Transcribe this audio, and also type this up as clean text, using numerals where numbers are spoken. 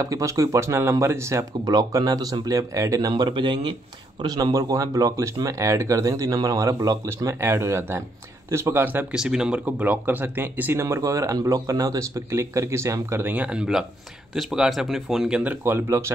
आपके पास कोई personal number है जिसे आपको ब्लॉक करना है तो सिंपली आप add a number पर जाएंगे और उस नंबर को हम ब्लॉक लिस्ट में ऐड कर देंगे, तो ये नंबर हमारा ब्लॉक लिस्ट में ऐड हो जाता है। तो इस प्रकार से आप किसी भी नंबर को ब्लॉक कर सकते हैं। इसी नंबर को अगर अनब्लॉक करना हो तो इस पर क्लिक करके इसे हम कर देंगे अनब्लॉक। तो इस प्रकार से अपने फ़ोन के अंदर कॉल ब्लॉक।